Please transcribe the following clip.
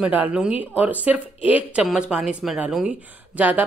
में डाल दूंगी और सिर्फ 1 चम्मच पानी इसमें डालूंगी, ज़्यादा।